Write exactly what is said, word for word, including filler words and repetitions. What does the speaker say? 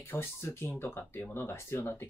居室金とかっていうものが必要になって。